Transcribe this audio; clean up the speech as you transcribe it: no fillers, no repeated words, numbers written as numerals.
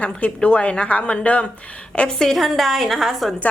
ทำคลิปด้วยนะคะ เหมือนเดิม FC ท่านใดนะคะ สนใจ